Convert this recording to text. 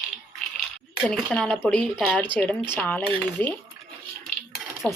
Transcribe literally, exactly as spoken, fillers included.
శనగిత్తనాల పొడి తయారు చేయడం చాలా ఈజీ. ఫస్ట్.